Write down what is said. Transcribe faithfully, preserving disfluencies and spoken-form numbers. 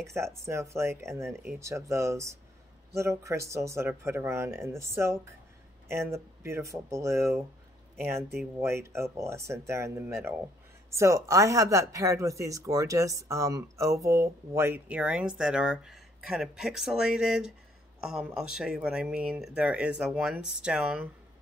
Make that snowflake, and then each of those little crystals that are put around in the silk and the beautiful blue and the white opalescent there in the middle. So I have that paired with these gorgeous um, oval white earrings that are kind of pixelated. Um, I'll show you what I mean. There is a one stone.